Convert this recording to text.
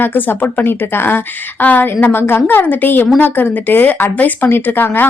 Support பண்ணிட்டு இருக்காங்க. நம்ம கங்கா இருந்துட்டு யமுனாக்கு இருந்துட்டு அட்வைஸ் பண்ணிட்டு இருக்காங்க.